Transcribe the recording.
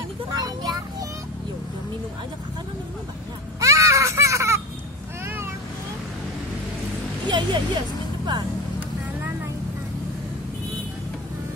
Ini kan ya udah minum aja, kakak kan minumnya banyak. Iya, sini depan. Mama main.